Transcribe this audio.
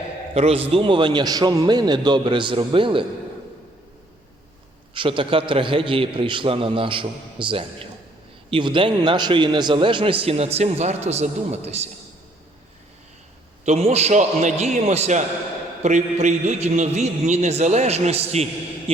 Роздумування, що ми недобре зробили, що така трагедія прийшла на нашу землю. І в день нашої незалежності над цим варто задуматися. Тому що, надіємося, прийдуть нові дні незалежності. І